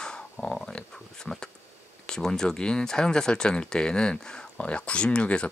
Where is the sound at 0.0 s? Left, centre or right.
Centre.